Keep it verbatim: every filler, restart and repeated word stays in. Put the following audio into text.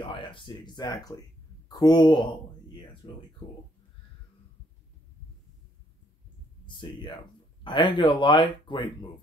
I F C, exactly. Cool. Yeah, it's really cool. See, yeah. I ain't gonna lie, great movie.